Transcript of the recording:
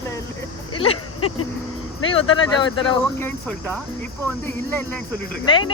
இல்ல, नहीं, उधर ना जाओ, इधर आओ। ஓகேன்னு சொல்லிட்டா, இப்போ வந்து இல்ல இல்லன்னு சொல்லிட்டு இருக்கா. नहीं।